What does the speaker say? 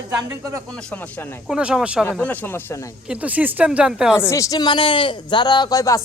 Jumping করবে, কোনো সমস্যা নাই। কোনো সমস্যা হবে না। কোনো সমস্যা নাই। কিন্তু সিস্টেম জানতে হবে। সিস্টেম মানে যারা কয়।